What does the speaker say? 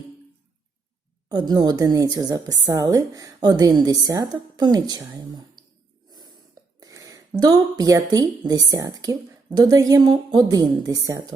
Одну одиницю записали, один десяток помічаємо. До 5 десятків додаємо один десяток.